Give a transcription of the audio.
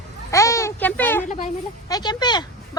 ಏಯ್ ಕೆಂಪಿ, ಏ ಕೆಂಪಿ.